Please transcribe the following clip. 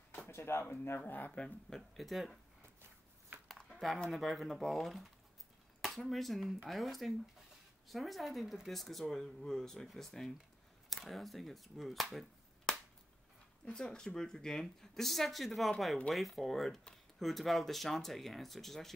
Which I thought would never happen, but it did. Batman the Brave and the Bold. For some reason, I think the disc is always loose, like this thing. I don't think it's loose, but it's actually a really good game. This is actually developed by WayForward, who developed the Shantae games, which is actually